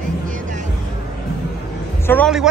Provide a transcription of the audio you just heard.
So Rolly, what